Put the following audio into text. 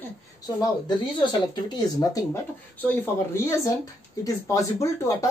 So now the regioselectivity is nothing but, so if our reagent, it is possible to